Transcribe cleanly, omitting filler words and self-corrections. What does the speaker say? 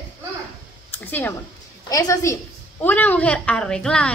Sí, mi amor. Eso sí, una mujer arreglada.